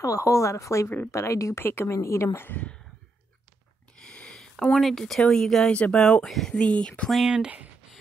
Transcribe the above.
Have a whole lot of flavor, but I do pick them and eat them. I wanted to tell you guys about the planned